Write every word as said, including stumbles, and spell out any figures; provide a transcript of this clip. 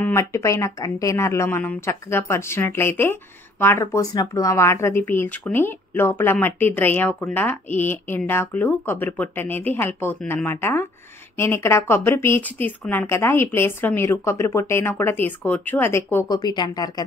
మట్టి పైన కంటైనర్లో మనం చక్కగా పరిచినట్లయితే వాటర్ పోసినప్పుడు ఆ వాటర్ అది పీల్చుకుని లోపల మట్టి డ్రై అవ్వకుండా ఈ ఎండాకులు కొబ్బరి పొట్టు అనేది హెల్ప్ అవుతుందన్నమాట. నేను ఇక్కడ కొబ్బరి పీచు తీసుకున్నాను కదా, ఈ ప్లేస్లో మీరు కొబ్బరి పొట్టు అయినా కూడా తీసుకోవచ్చు, అదే కోకోపీట్ అంటారు కదా.